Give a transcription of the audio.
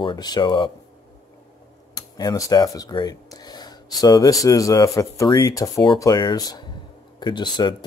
For it to show up. And the staff is great. So this is for 3 to 4 players. Could just said.